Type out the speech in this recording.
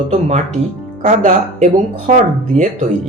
মাটি, কাদা এবং খড় দিয়ে তৈরি।